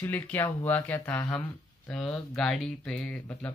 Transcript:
Actually क्या हुआ क्या था, हम गाड़ी पे मतलब।